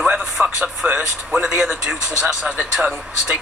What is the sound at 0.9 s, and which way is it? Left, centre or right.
Speech, centre.